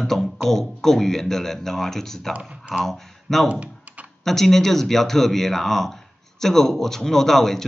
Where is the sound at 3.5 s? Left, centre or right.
Right.